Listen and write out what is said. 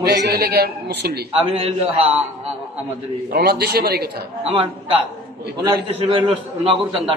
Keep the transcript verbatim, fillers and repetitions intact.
মুসল্লি। আমি হলো, হ্যাঁ, আমাদের ওনার দেশের বাড়ি কোথায়? আমার কার ওনার দেশের বাড়ি হলো নগরকান্দা।